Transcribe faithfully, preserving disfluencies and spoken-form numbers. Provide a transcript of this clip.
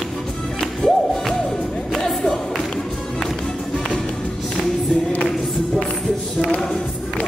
Woo! Let's go! She's into superstitions.